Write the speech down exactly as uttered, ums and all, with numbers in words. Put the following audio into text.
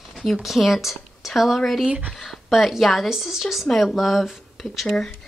you can't tell already. But yeah, this is just my love picture.